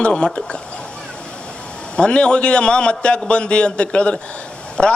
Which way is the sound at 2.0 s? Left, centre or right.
Left.